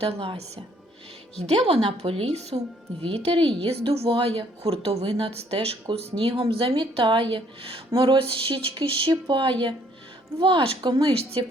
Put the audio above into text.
Вдалася. Йде вона по лісу, вітер її здуває, хуртовина стежку снігом замітає, мороз щічки щипає. Важко мишці.